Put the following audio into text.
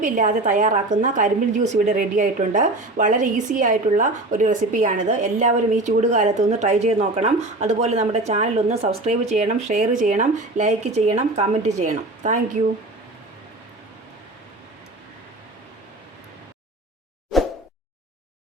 ഇല്ലാതെ തയ്യാറാക്കുന്ന കരിമ്പിൻ ജ്യൂസ് ഇവിടെ റെഡി ആയിട്ടുണ്ട്. വളരെ ഈസി ആയിട്ടുള്ള ഒരു റെസിപ്പിയാണിത്. എല്ലാവരും ഈ ചൂട് കാലത്ത് ഒന്ന് ട്രൈ ചെയ്ത് നോക്കണം. അതുപോലെ നമ്മുടെ ചാനൽ ഒന്ന് സബ്സ്ക്രൈബ് ചെയ്യണം, ഷെയർ ചെയ്യണം, ലൈക്ക് ചെയ്യണം, കമൻറ്റ് ചെയ്യണം. Thank.